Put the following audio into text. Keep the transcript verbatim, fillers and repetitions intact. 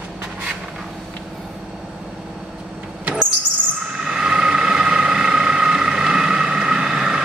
(no speech)